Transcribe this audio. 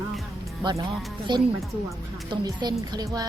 บ่อนอกเส้น ประจวบค่ะ ตรงนี้เส้นเขาเรียกว่า